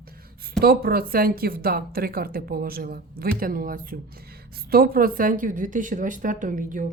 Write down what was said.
100% да. Три карти положила. Витягнула цю. 100% у 2024 відео.